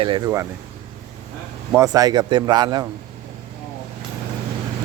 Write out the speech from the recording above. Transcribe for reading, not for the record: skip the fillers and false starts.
เลยทุกวันนี้ มอไซค์เกือบเต็มร้านแล้ว